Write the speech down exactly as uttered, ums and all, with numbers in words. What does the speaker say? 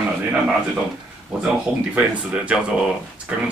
了，人家拿这种我这种 home defense 的叫做刚刚。